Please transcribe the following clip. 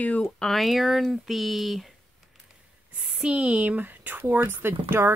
To iron the seam towards the dark.